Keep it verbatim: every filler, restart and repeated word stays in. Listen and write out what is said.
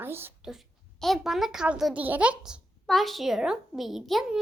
Ay dur. Ev bana kaldı diyerek başlıyorum video.